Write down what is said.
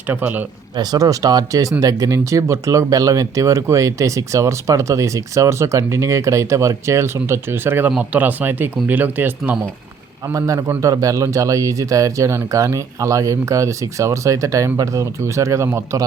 First of all pressure start చేసిన దగ్గర నుంచి బుట్టలోకి బెల్లం ఎత్తే వరకు అయితే 6 అవర్స్ పడుతుంది. 6 అవర్స్ కంటిన్యూగా ఇక్కడ అయితే వర్క్ చేయాల్సి ఉంటుంది. చూసారు కదా, మొత్తం రసం అయితే ఈ కుండీలోకి తీస్తున్నాము. చాలా మంది అనుకుంటారు బెల్లం చాలా ఈజీ తయారు చేయడానికి, కానీ అలాగేం కాదు. 6 అవర్స్ అయితే టైం పడుతుంది. చూసారు కదా, మొత్తం.